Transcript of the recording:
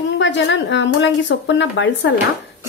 ತುಂಬಾ ಜನ ಮೂಲಂಗಿ ಸೊಪ್ಪನ್ನ ಬಳಸಲ್ಲ.